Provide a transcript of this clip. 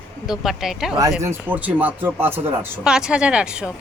দোপাট্টা এটা। Price range পড়ছে মাত্র 5800। 5800।